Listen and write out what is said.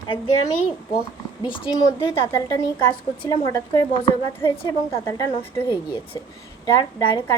একদিন আমি বৃষ্টির মধ্যে তাতালটা নিয়ে কাজ করছিলাম, হঠাৎ করে বজ্রপাত হয়েছে এবং তাতালটা নষ্ট হয়ে গিয়েছে। এটা আর ডাইরেক্ট।